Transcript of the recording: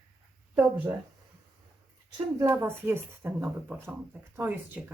Dobrze. Czym dla Was jest ten nowy początek? To jest ciekawe.